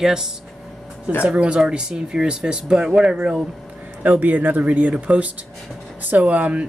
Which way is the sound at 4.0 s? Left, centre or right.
Right.